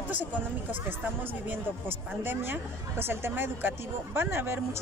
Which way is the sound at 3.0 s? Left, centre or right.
Right.